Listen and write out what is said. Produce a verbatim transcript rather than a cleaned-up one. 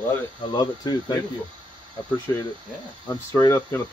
Love it. I love it too. Thank you. Beautiful. I appreciate it. Yeah. I'm straight up gonna